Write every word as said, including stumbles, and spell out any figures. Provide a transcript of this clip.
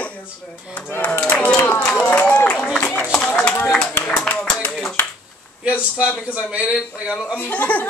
Yesterday. Thank you. You guys just clapping because I made it. Like I don't, I'm.